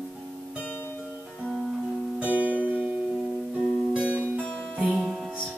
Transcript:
These.